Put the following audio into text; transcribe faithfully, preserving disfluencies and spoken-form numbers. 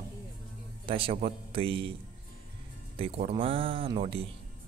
Taisa bo tui tui kotorma nodi.